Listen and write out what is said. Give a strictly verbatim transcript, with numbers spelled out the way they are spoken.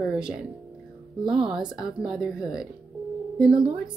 Version. Laws of Motherhood. Then the Lord